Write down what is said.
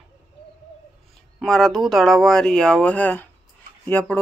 म्हारा दूध आला वारी आवे है या।